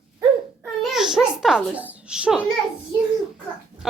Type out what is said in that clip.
Що сталося? Що?